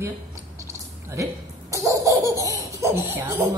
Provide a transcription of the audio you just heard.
दिया। अरे ये क्या?